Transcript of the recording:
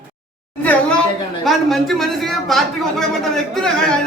వెళ్దాం. కానీ మంచి మనిషికి పార్టీకి ఉపయోగపడ్డ వ్యక్తిని ఆయన.